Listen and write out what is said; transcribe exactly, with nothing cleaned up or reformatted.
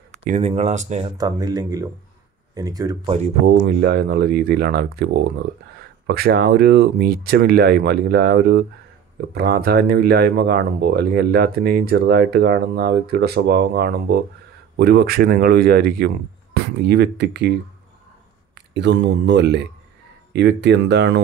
ഇനി നിങ്ങളാ സ്നേഹം തന്നില്ലെങ്കിലും എനിക്കൊരു പരിഭവവുമില്ല എന്നുള്ള രീതിയിലാണ് ആ വ്യക്തി പോകുന്നത്. പക്ഷേ ആ ഒരു മീച്ചമില്ലായ്മ അല്ലെങ്കിൽ ആ ഒരു പ്രാധാന്യമില്ലായ്മ കാണുമ്പോൾ, അല്ലെങ്കിൽ എല്ലാത്തിനെയും ചെറുതായിട്ട് കാണുന്ന ആ വ്യക്തിയുടെ സ്വഭാവം കാണുമ്പോൾ ഒരു പക്ഷേ നിങ്ങൾ വിചാരിക്കും, ഈ വ്യക്തിക്ക് ഇതൊന്നും ഒന്നുമല്ലേ, ഈ വ്യക്തി എന്താണ്.